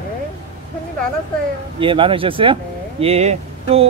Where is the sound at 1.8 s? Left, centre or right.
Centre.